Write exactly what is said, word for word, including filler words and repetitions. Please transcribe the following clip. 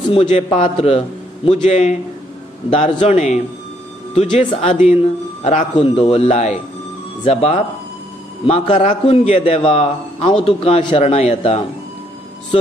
म्हजें पात्र, म्हजें दारजणें तुजेच आदीन राखून दवरलाय. जबाब, म्हाका राखून घे देवा, हांव तुका शरणां येता.